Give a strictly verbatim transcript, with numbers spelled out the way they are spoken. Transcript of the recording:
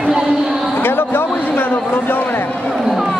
တကယ်လို့ပြောခွင့်ရှိမယ်ဆိုဘယ်လိုပြောမလဲ။